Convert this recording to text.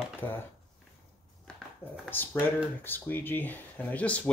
Spreader, squeegee, and I just